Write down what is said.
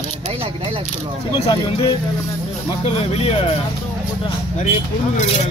Dialogue சொல்லுவாங்க. சிவன் சாமி வந்து மக்கள் வெளியே நிறைய பொருள்கள்.